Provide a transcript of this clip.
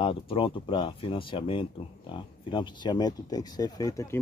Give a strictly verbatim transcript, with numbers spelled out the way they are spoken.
Pronto para financiamento, tá? Financiamento tem que ser feito aqui.